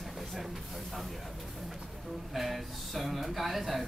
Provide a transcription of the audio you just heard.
成個社團去參與係咪？上兩屆咧就係。